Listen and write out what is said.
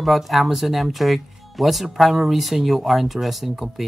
About Amazon MTurk, what's the primary reason you are interested in completing?